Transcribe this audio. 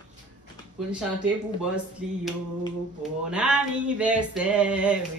Pou n chante pou bòs li yo. Bon anniversaire.